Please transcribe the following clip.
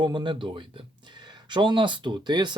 Не дойде. Що у нас тут? Іса.